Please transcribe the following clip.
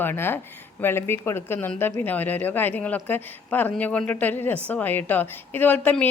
ആണ് വിളമ്പി കൊടുക്കുന്നുണ്ട്. പിന്നെ ഓരോരോ കാര്യങ്ങളൊക്കെ പറഞ്ഞു കൊണ്ടിട്ടൊരു രസമായി കേട്ടോ. ഇതുപോലത്തെ മീൻ.